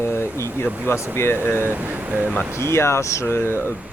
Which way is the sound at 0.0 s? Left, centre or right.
Left.